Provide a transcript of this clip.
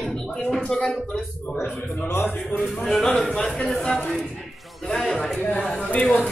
Tiene mucho rango con esto. Por eso, pero no lo hace por el Pero no, lo que pasa es que él está.